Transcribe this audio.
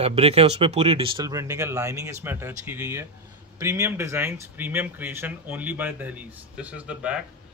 Fabric है उस पर पूरी डिजिटल प्रिंटिंग है, लाइनिंग इसमें अटैच की गई है। Premium design, premium creation only by Dahliz. This is the back.